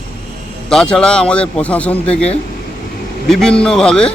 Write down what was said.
তাছাড়া আমাদের প্রশাসন থেকে বিভিন্নভাবে।